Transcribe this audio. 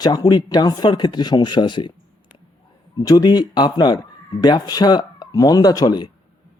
চাকুরির transfer ক্ষেত্রে সমস্যা আসে, যদি আপনার ব্যবসা মন্দা চলে।